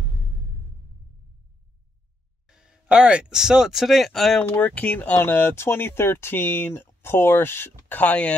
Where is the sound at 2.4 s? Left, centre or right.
Centre.